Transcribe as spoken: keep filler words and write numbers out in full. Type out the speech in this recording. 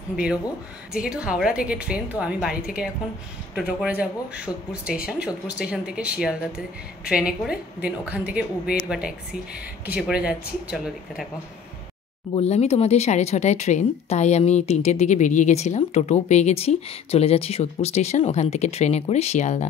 বেরোবো। যেহেতু হাওড়া থেকে ট্রেন, তো আমি বাড়ি থেকে এখন টোটো করে যাব সোদপুর স্টেশন। সোদপুর স্টেশন থেকে শিয়ালদাতে ট্রেনে করে, দেন ওখান থেকে উবের বা ট্যাক্সি কিসে করে যাচ্ছি, চলো দেখতে থাকো। বললামই তোমাদের সাড়ে ছটায় ট্রেন, তাই আমি তিনটের দিকে বেরিয়ে গেছিলাম, টোটোও পেয়ে গেছি। চলে যাচ্ছি সোদপুর স্টেশন, ওখান থেকে ট্রেনে করে শিয়ালদা।